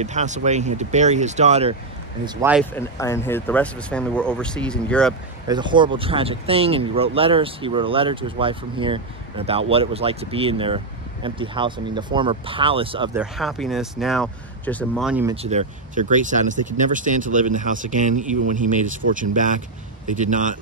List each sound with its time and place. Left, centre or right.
0.0 s speech: right
2.2 s speech: centre
2.7 s speech: centre
5.5 s speech: centre
13.2 s speech: centre
15.3 s speech: centre